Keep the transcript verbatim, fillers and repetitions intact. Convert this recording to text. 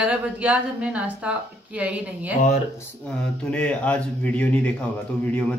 ग्यारह बज गया, आज हमने नाश्ता किया ही नहीं है। और तूने आज वीडियो नहीं देखा होगा तो वीडियो में।